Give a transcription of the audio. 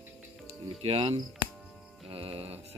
Demikian.